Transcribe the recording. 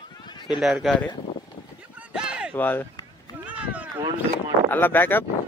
ஃபீல்டாக இருக்கார். பால் நல்லா பேக்கப்.